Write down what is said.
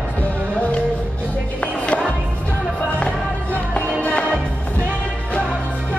Checking these twice, gonna find out it's not night. Santa Claus is